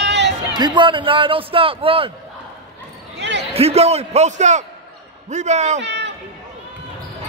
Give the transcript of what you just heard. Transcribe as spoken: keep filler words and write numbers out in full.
Keep running, Nine. Don't stop. Run. Keep going. Post up. Rebound.